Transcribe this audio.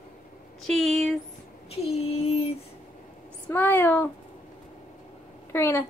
Cheese. Cheese. Smile. Karina.